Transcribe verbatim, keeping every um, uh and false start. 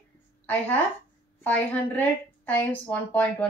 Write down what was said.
I have five hundred times one point one.